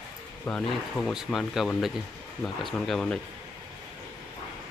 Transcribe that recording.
បាទនេះធុងឧស្ម័នកាបូនិកបាទឧស្ម័នកាបូនិក។